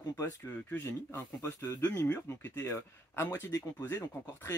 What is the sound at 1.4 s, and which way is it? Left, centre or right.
Speech, left.